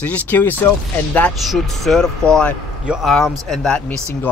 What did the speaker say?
So just kill yourself, and that should certify your arms and that missing, guys.